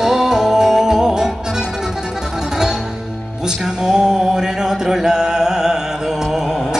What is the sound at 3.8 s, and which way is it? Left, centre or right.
Music, centre.